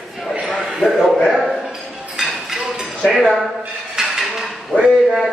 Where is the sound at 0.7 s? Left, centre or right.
Centre.